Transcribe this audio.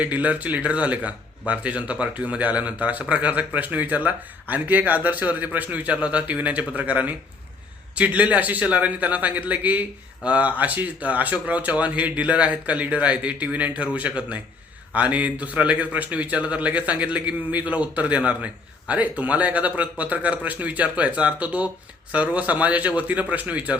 डीलरचे leader झाले का भारतीय जनता पार्टीमध्ये आल्यानंतर, अशा प्रकारचा एक प्रश्न विचारला. आणखी एक आदर्शवरती प्रश्न विचारला होता TV9च्या पत्रकारांनी. चिडलेले आशिष शेलारांनी त्यांना सांगितलं की अशोकराव चव्हाण हे डीलर आहेत का लीडर आहेत हे TV9 ठरवू शकत नाही. आणि दुसरा लगेच प्रश्न विचारला तर लगेच सांगितलं की मी तुला उत्तर देणार नाही. अरे, तुम्हाला एखादा पत्रकार प्रश्न विचारतो याचा अर्थ तो सर्व समाजाच्या वतीनं प्रश्न विचारतो.